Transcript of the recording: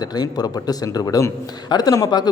Train புறப்பட்டு சென்றுவிடும். அடுத்து நம்ம பார்க்க.